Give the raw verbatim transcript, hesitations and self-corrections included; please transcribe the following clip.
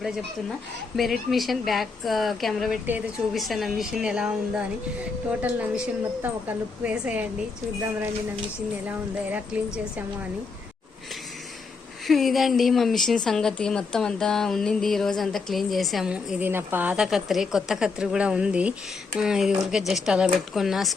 కూడా చెప్తున్నా. Merit machine back camera పెట్టి అయితే చూపిస్తాను నా మిషన్ ఎలా ఉందో అని. టోటల్ నా మిషన్ మొత్తం ఒక లుక్ వేసేయండి, చూద్దాం రండి నా మిషన్ ఎలా ఉందో, ఎలా క్లీన్ చేసాము అని. ఇదండి మా మిషన్ సంగతి. మొత్తం అంతా ఉండింది, ఈ రోజు అంతా క్లీన్ చేసాము. ఇది నా పాత కత్తిరి, కొత్త కత్తిరి కూడా ఉంది. ఇది ఊరికే జస్ట్ అలా పెట్టుకున్నా.